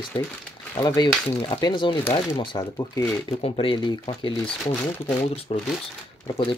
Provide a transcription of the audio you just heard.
Ela veio assim, apenas a unidade, moçada, porque eu comprei ali com aqueles conjunto com outros produtos para poder.